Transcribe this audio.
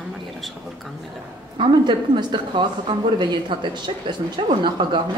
Համար երաշխավոր կանգնելը։ Ամեն դեպքում այստեղ քաղաքական որևէ ենթատեքստ չեք տեսնում, չէ՞, որ նախագահն